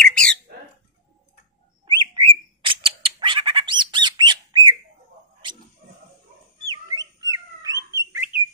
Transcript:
(no speech)